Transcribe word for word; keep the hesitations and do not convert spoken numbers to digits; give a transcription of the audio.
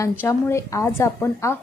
ज्यांच्यामुळे आज आपण आहोत.